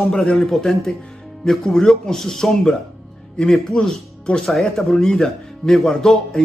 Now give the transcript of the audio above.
Sombra del Omnipotente, me cubrió con su sombra y me puso por saeta brunida, me guardó en